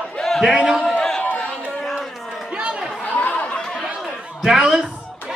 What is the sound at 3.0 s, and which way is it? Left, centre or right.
Chatter, left.